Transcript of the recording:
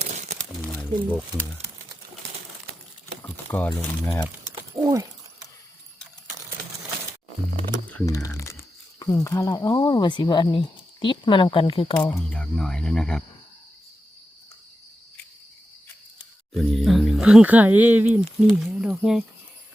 หน่อยบกเนื้อก็ก่อลมนะครับ โอ้ย คืองาม ผึ่งคาลายโอ้ยว่าสิว่าอันนี้ ติดมานำกันคือเก่า มีดอกหน่อยแล้วนะครับ ตัวนี้หนึ่ง ผึ่งไข่เอวินนี่ดอกไง